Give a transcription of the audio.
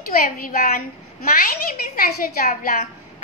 To everyone, my name is Naisha Chawla.